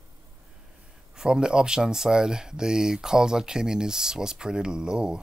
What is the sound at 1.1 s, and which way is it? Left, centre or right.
Speech, centre.